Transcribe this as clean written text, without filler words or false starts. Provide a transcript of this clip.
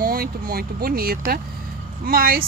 Muito, muito bonita. Mas